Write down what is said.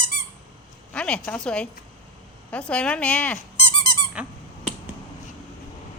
มาแม่ สาวสวย สาวสวยมาแม่ เอา